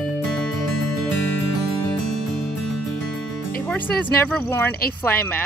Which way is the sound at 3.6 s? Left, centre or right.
Centre.